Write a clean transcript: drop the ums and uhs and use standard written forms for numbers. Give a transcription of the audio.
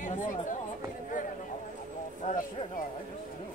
Not up here, no, I just knew.